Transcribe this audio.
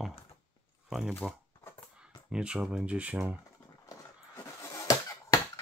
O, fajnie, bo nie trzeba będzie się.